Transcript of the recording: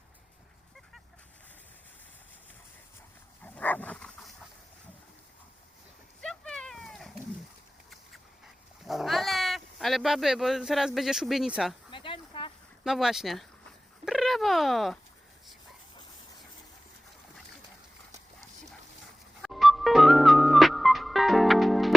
Super! Ale baby, bo zaraz będzie szubienica. Meganka. No właśnie. Brawo!